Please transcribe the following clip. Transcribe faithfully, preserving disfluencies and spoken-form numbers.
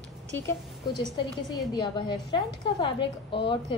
ठीक है, कुछ इस तरीके से ये दिया हुआ है फ्रंट का फैब्रिक और फिर।